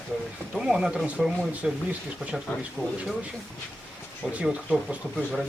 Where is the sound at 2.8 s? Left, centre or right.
Left.